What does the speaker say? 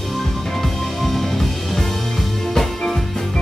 (no speech)